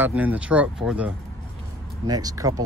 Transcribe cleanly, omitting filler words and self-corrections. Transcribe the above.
Riding in the truck for the next couple.